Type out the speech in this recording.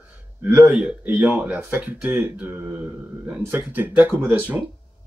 L'œil ayant une faculté d'accommodation.